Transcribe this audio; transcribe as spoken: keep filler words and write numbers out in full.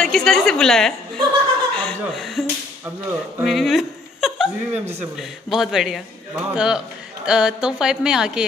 किसका जैसे बुलाया है? अब जो अब जो बीबी मैम जैसे बुलाया। बहुत बढ़िया। तो टॉप फाइव में आके।